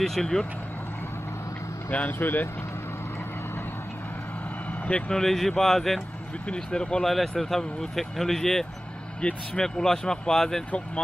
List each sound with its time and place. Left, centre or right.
0.0 s speech: centre
2.0 s speech: left
4.8 s speech: left
5.1 s speech: centre
6.5 s speech: centre
7.1 s speech: centre